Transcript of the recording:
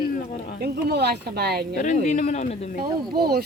Nakaraan. Yung gumawa sa bahay niya. Pero hindi naman ako nadumi. Naubos.